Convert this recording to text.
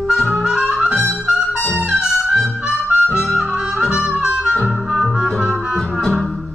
(no speech)